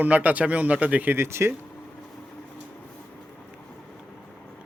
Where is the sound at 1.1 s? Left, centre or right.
Right.